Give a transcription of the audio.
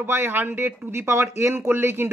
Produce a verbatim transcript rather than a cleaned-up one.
By hundred to the power n করলেই কিন্তু।